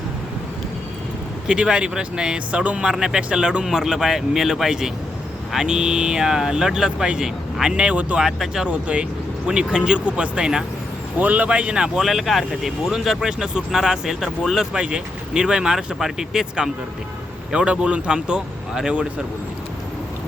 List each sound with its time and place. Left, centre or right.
1.5 s speech: centre
8.2 s speech: centre
8.6 s speech: right
11.2 s speech: right
11.4 s speech: right
12.0 s speech: centre
14.8 s speech: centre